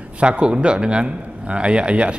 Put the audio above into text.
Sakut ke dok dengan ayat-ayat.